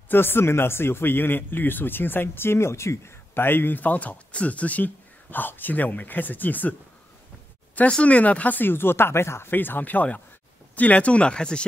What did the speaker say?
这寺门呢是有副楹联：绿树青山皆妙趣，白云芳草自知心。好，现在我们开始进寺。在寺内呢，它是有座大白塔，非常漂亮。进来之后呢，还是先。